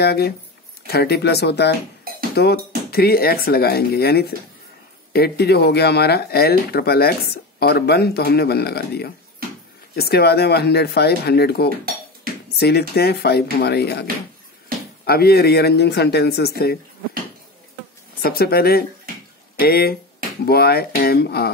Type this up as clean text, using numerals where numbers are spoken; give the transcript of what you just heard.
आगे 30 प्लस होता है तो 3x लगाएंगे, यानी 80 जो हो गया हमारा L XXX और 1, तो हमने 1 लगा दिया। इसके बाद में 105, 100 को C लिखते हैं, 5 हमारा ये आ गया। अब ये रीअरेंजिंग सेंटेंसेस थे। सबसे पहले A boy M R।